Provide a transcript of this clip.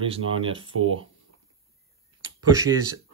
The reason I only had 4 pushes